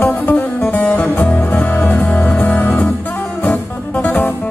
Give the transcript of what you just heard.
(no speech)